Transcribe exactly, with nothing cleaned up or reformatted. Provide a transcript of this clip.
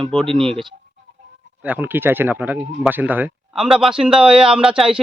Body নিয়ে গেছে। তো এখন কি চাইছেন আপনারা বাসিন্দা হয়ে? আমরা বাসিন্দা হয়ে আমরা চাইছি।